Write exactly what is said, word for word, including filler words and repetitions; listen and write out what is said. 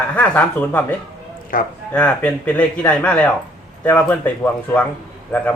ห้าสามศูนย์พร้อมเด้ ครับ อ่าเป็นเป็นเลขที่ได้มาแล้ว แต่ว่าเพื่อนไปบวงสรวงแล้วก็